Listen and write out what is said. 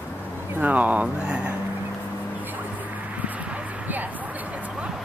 Oh man. Yes.